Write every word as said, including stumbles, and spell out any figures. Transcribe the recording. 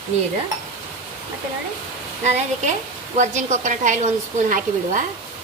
ನೀರು. ಮತ್ತು ನೋಡಿ, ನಾನು ಅದಕ್ಕೆ Virgin coconut oil ಒಂದು ಸ್ಪೂನ್ ಹಾಕಿ ಬಿಡುವ.